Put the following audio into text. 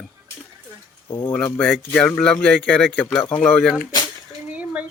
โอ้ลำไยแกได้เก็บแล้วของเรายัง ปีนี้ไม่